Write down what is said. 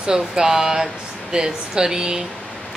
So got this hoodie.